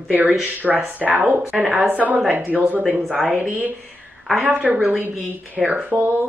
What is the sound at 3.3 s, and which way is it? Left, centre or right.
A woman's voice, right.